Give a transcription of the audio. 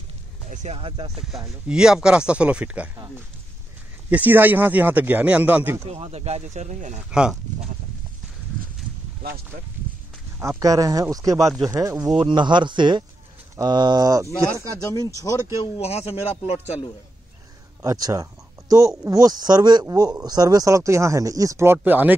ऐसे आ जा सकता है लोग। ये आपका रास्ता 16 फीट का है। हाँ। ये सीधा यहाँ से यहाँ तक गया नहीं, अंदर अंतिम तक। वहाँ तक गाय जो चल रही है ना, हाँ, वहाँ तक लास्ट तक। आप कह रहे हैं उसके बाद जो है वो नहर से नहर का जमीन छोड़ के वहाँ से मेरा प्लॉट चालू है। अच्छा, तो वो सर्वे सड़क तो यहाँ है नहीं, इस प्लॉट पे आने।